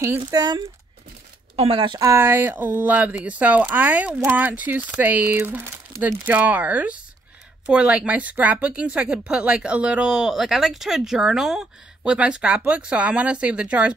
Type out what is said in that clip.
Paint them. Oh my gosh, I love these. So I want to save the jars for like my scrapbooking, so I could put like a little, like I like to journal with my scrapbook, so I want to save the jars.